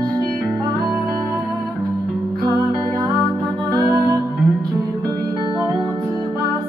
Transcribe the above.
した軽やかな煙の翼。